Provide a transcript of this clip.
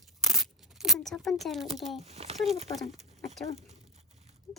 우선 첫 번째로 이게 storybook 버전 맞죠?